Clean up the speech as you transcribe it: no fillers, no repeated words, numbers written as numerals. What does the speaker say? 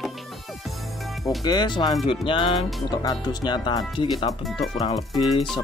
Oke, selanjutnya untuk kardusnya tadi kita bentuk kurang lebih